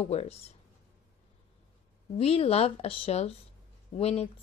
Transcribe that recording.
We love a shelf when it's